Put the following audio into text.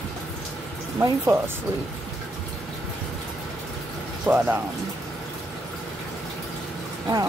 Might fall asleep. But, I don't